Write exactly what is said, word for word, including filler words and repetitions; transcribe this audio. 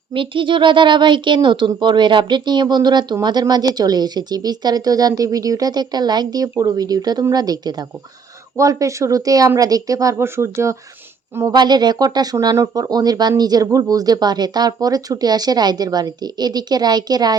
মিঠি ঝোরা ধারাবাহিকের নতুন পর্বের আপডেট নিয়ে বন্ধুরা তোমাদের মাঝে চলে এসেছি। বিস্তারিত জানতে ভিডিওটাতে একটা লাইক দিয়ে পুরো ভিডিওটা তোমরা দেখতে থাকো। গল্পের শুরুতে আমরা দেখতে পারবো সূর্য মোবাইলের রেকর্ডটা শোনানোর পর অনির্বাণ নিজের ভুল বুঝতে পারে, তারপরে ছুটে আসে রায়দের বাড়িতে। এদিকে রায়কে রায়।